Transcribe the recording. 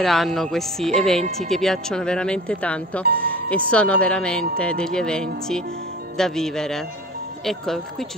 Questi eventi che piacciono veramente tanto e sono veramente degli eventi da vivere. Ecco, qui ci